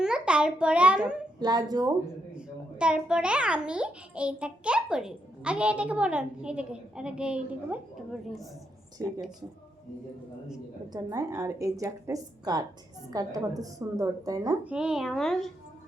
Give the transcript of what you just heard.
তারপরে আমি প্লাজো। তারপরে আমি এইটাকে পরি। আগে এটাকে পরান, এটাকে এইটাকে পরি, তারপরে। ঠিক আছে, এটা নাই। আর এই যে একটা স্কার্ট, স্কার্টটা কত সুন্দর, তাই না? হ্যাঁ, আমার।